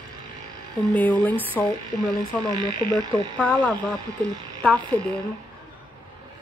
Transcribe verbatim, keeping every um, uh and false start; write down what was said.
O meu lençol, o meu lençol não, o meu cobertor pra lavar, porque ele tá fedendo.